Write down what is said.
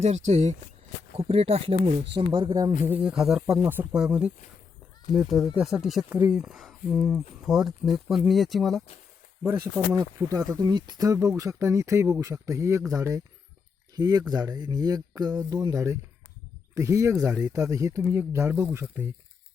जरचं एक खूप रेट असल्यामुळे 100 ग्रॅम हे 1050 रुपयामध्ये मिळतं. तर त्यासाठी शेतकरी फवारत नाहीत. पण याची मला बऱ्याचशा प्रमाणात फुटं आता तुम्ही तिथं बघू शकता आणि इथंही बघू शकता. हे एक झाड आहे, हे एक झाड आहे आणि हे एक दोन झाड आहे. तर हे एक झाड आहे. तर आता हे तुम्ही एक झाड बघू शकता हे.